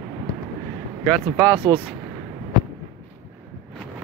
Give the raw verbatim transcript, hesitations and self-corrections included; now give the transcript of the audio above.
Got some fossils.